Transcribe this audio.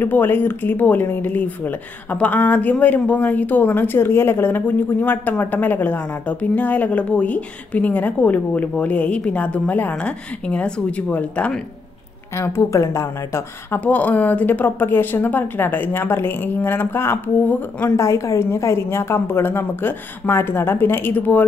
പോലെ ഈർക്കിലി പോലെയാണ് ഇതിന്റെ ലീഫുകൾ. അപ്പോൾ ആദ്യം വരുമ്പോൾ എനിക്ക് തോന്നണം ചെറിയ ഇലകൾ ഇങ്ങനെ കുഞ്ഞു കുഞ്ഞു വട്ടം വട്ടം ഇലകൾ കാണാം കേട്ടോ. പിന്നെ ആ ഇലകൾ പോയി പിന്നെ ഇങ്ങനെ കോല് കോല് പോലെയായി. പിന്നെ അതുമ്മലാണ് ഇങ്ങനെ സൂചി പോലത്തെ പൂക്കളുണ്ടാവണം കേട്ടോ. അപ്പോൾ ഇതിന്റെ പ്രൊപ്പഗേഷൻ എന്ന് പറഞ്ഞിട്ടുണ്ട് ഞാൻ പറഞ്ഞില്ലേ, ഇങ്ങനെ നമുക്ക് ആ പൂവ് ഉണ്ടായി കഴിഞ്ഞ് കരിഞ്ഞ ആ കമ്പുകൾ നമുക്ക് മാറ്റി നടാം. പിന്നെ ഇതുപോലെ.